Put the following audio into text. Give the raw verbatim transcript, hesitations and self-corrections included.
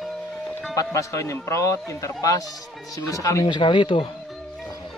empat belas kali nyemprot, interpas seminggu sekali. Seminggu sekali tuh.